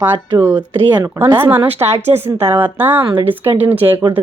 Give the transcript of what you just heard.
Part 3 అనుకుంటా. మనం start చేసిన తర్వాత డిస్కంటిన్యూ చేయకూడదు.